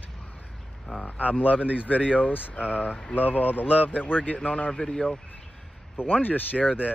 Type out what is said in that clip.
I'm loving these videos. Love all the love that we're getting on our video. But wanted to just share that.